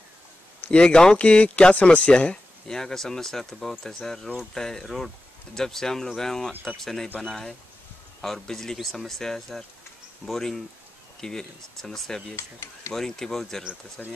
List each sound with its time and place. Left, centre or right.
0.7 s speech: centre
2.7 s speech: centre
11.1 s speech: centre
12.4 s speech: left
12.9 s speech: centre
14.0 s speech: left